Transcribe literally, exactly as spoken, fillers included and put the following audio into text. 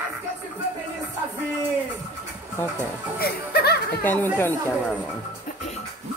Est-ce que tu peux bénir sa vie? Okay. I can't even turn the camera around.